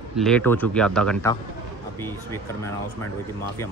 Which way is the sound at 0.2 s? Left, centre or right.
Centre.